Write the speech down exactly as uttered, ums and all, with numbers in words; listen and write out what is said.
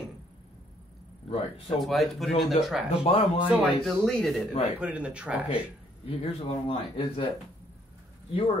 Right. So That's why I put it in the trash. The bottom line So I is deleted it and I right. put it in the trash. Okay. Here's the bottom line: is that you are.